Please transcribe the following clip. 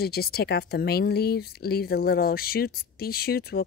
You just take off the main leaves, leave the little shoots. These shoots will